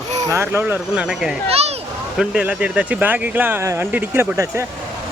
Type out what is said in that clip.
வேறு லெவலில் இருக்கும்னு நினைக்கிறேன். துண்டு எல்லாத்தையும் எடுத்தாச்சு. பேக்குக்கெலாம் வண்டி டிக்கில் போட்டாச்சு.